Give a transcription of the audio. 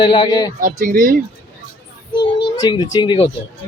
লাগে। আর চিংড়ি? চিংড়ি চিংড়ি কত?